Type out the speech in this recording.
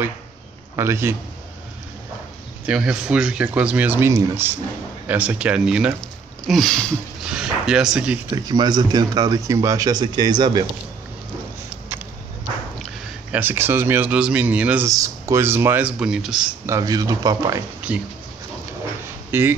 Oi, olha aqui. Tem um refúgio aqui com as minhas meninas. Essa aqui é a Nina. E essa aqui que tá aqui mais atentada aqui embaixo, essa aqui é a Isabel. Essas aqui são as minhas duas meninas, as coisas mais bonitas da vida do papai aqui. E